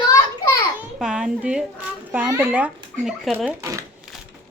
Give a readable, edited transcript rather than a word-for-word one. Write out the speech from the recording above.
പാൻറ്റല്ല, നിക്കറ്.